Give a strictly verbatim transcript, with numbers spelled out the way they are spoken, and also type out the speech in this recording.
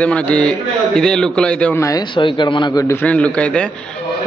మనకి ఇదే లుక్లో అయితే ఉన్నాయి. సో ఇక్కడ మనకు డిఫరెంట్ లుక్ అయితే.